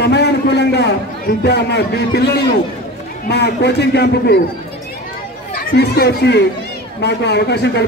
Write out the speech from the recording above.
సమయానుకూలంగా మీ పిల్లలను మా కోచింగ్ క్యాంపుకు తీసుకొచ్చి మాకు అవకాశం.